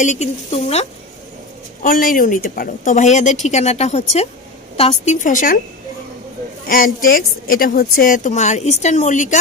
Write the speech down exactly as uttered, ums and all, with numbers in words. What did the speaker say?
কিন্তু তোমরা অনলাইনেও নিতে পারো। তো ভাইয়াদের ঠিকানাটা হচ্ছে তাসনিম fashion and text, এটা হচ্ছে তোমার ইস্টার্ন মল্লিকা।